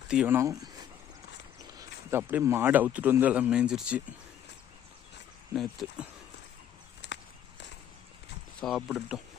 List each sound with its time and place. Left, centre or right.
0.1 s speech: centre
5.8 s speech: centre
7.0 s a sound: left
8.6 s speech: centre